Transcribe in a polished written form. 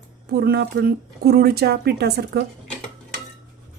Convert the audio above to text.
पूर्ण आपण कुरुडच्या पिठासारखं.